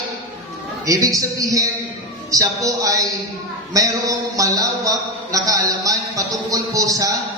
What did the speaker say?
Ibig sabihin, siya po ay mayroong malawak na kaalaman patungkol po sa